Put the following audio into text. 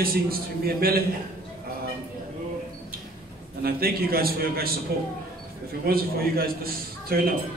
Blessings to me and Mele. And I thank you guys for your guys' support. If it wasn't for you guys, this turnout